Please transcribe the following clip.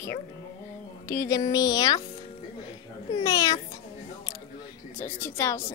Here. Do the math. Math. So it's 2,000.